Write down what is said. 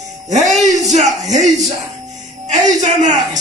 Eija, eija, eija na.